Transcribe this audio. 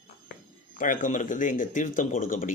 பழக்கம் இருக்குது. இங்கே தீர்த்தம் கொடுக்கப்படுகிறது.